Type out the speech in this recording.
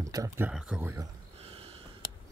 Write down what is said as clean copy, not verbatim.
짧게 할 거고요.